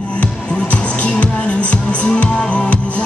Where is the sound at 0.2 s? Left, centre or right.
Left.